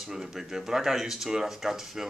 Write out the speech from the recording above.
It's really a big deal. But I got used to it. I got the feeling.